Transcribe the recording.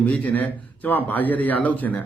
မေးခြင်းနဲ့ကျမဘာရရလုပ်ချင်လဲ။